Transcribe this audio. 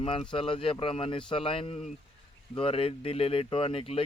माणसाला ज्याप्रमाणे सलाईनद्वारे दिलेले टॉनिक.